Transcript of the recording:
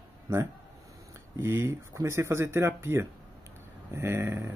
né? E comecei a fazer terapia.